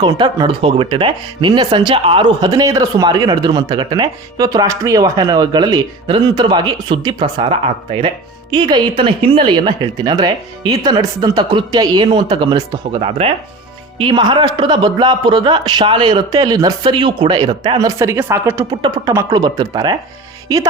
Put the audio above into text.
Encounter ನಡೆದು ಹೋಗಿಬಿಟ್ಟಿದೆ. ನಿನ್ನೆ ಸಂಜೆ 6:15 ಸುಮಾರಿಗೆ ನಡೆದಿರುವಂಥ ಘಟನೆ ಇವತ್ತು ರಾಷ್ಟ್ರೀಯ ವಾಹನಗಳಲ್ಲಿ ನಿರಂತರವಾಗಿ ಸುದ್ದಿ ಪ್ರಸಾರ ಆಗ್ತಾ ಇದೆ. ಈಗ ಈತನ ಹಿನ್ನೆಲೆಯನ್ನ ಹೇಳ್ತೀನಿ. ಅಂದ್ರೆ ಈತ ನಡೆಸಿದಂಥ ಕೃತ್ಯ ಏನು ಅಂತ ಗಮನಿಸ್ತಾ ಹೋಗೋದಾದ್ರೆ, ಈ ಮಹಾರಾಷ್ಟ್ರದ ಬದ್ಲಾಪುರದ ಶಾಲೆ ಇರುತ್ತೆ, ಅಲ್ಲಿ ನರ್ಸರಿಯೂ ಕೂಡ ಇರುತ್ತೆ. ಆ ನರ್ಸರಿಗೆ ಸಾಕಷ್ಟು ಪುಟ್ಟ ಪುಟ್ಟ ಮಕ್ಕಳು ಬರ್ತಿರ್ತಾರೆ. ಈತ